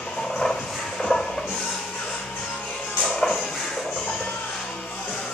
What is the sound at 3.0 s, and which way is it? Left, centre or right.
Music, centre.